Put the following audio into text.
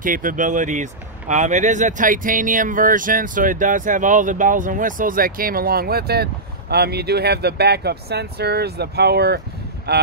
Capabilities. It is a titanium version, so it does have all the bells and whistles that came along with it. You do have the backup sensors, the power.